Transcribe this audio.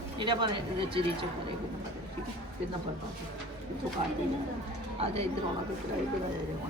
ایہدا آپاں رچ ریچ کرے گا نمبر، ٹھیک ہے؟ فیر نمبر پا کے ایتھوں کٹ آ جا، ایدھر آؤنا تے ایدھر آ جا۔